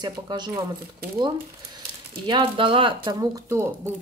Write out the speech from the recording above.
Я покажу вам этот кулон. Я отдала тому, кто был.